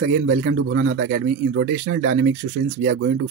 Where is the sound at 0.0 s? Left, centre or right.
Right.